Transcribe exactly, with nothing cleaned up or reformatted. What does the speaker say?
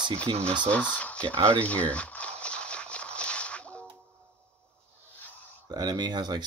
Seaking missiles. Get out of here. The enemy has like